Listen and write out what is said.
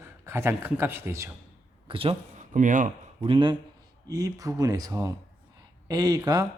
가장 큰 값이 되죠. 그죠? 그러면 우리는 이 부분에서 A가